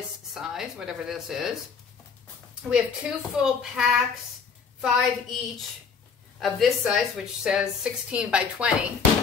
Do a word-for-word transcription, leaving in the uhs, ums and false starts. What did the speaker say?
This size, whatever this is. We have two full packs, five each, of this size, which says sixteen by twenty.